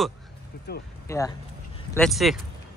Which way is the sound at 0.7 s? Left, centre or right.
Left.